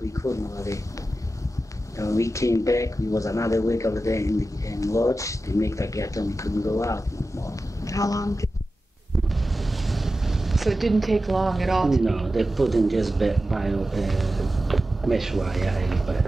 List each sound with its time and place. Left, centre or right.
0.0 s speech: left
2.0 s speech: left
9.3 s speech: centre